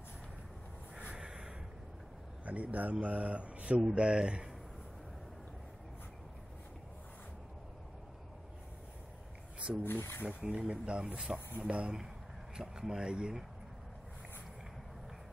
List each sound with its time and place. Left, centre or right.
1.1 s a sound: centre
2.4 s a man's voice: right
9.6 s a man's voice: right